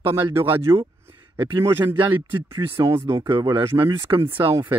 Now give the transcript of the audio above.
Pas mal de radios. Et puis moi j'aime bien les petites puissances, donc voilà, je m'amuse comme ça en fait.